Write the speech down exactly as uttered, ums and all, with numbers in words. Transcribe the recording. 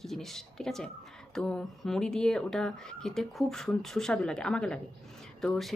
জিনিস, ঠিক আছে? তো মুড়ি দিয়ে ওটা খেতে খুব সুস্বাদু লাগে, আমাকে লাগে। তো।